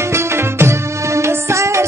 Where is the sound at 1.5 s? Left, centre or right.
Right.